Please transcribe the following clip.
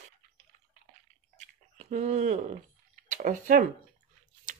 Asam.